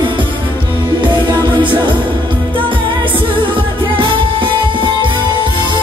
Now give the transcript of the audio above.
내가 먼저 떠날 수밖에.